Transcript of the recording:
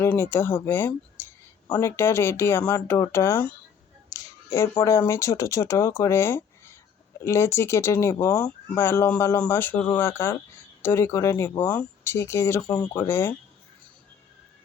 নিতে হবে। অনেকটা রেডি আমার ডোটা। এরপরে আমি ছোট ছোট করে লেচি কেটে নিব বা লম্বা লম্বা সরু আকার তৈরি করে নিব, ঠিক এরকম করে।